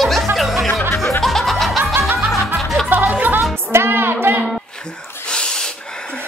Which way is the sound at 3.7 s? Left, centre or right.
Right.